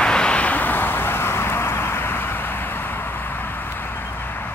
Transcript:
(no speech)